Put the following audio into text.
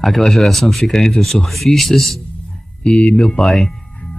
Aquela geração que fica entre os surfistas e meu pai.